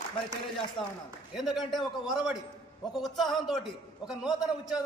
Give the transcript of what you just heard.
మరి తెలియజేస్తా ఉన్నాను. ఎందుకంటే ఒక ఒరవడి, ఒక ఉత్సాహంతో, ఒక నూతన.